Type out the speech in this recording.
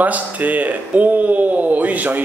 まして、おー、いいじゃんいい。